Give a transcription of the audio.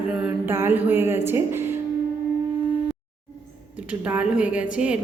ডাল হয়ে গেছে, দুটো ডাল হয়ে গেছে। এর।